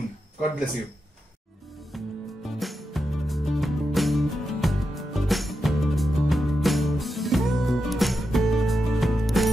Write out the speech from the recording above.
God bless you.